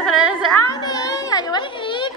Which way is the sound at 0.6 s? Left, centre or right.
Centre.